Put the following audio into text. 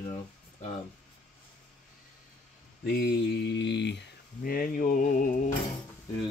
The manual is.